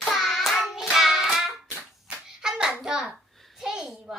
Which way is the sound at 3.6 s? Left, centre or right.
Centre.